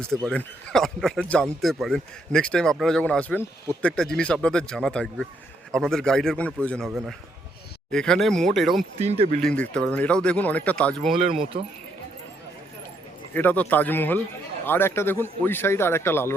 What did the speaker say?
বুঝতে পারেন, আপনারা জানতে পারেন। নেক্সট টাইম আপনারা যখন আসবেন প্রত্যেকটা জিনিস আপনাদের জানা থাকবে, আপনাদের গাইডের কোনো প্রয়োজন হবে না। এখানে মোট এরকম তিনটে বিল্ডিং দেখতে পারবেন। এটাও দেখুন অনেকটা তাজমহলের মতো, এটা তো তাজমহল। আর একটা দেখুন ওই সাইডে আর একটা লাল।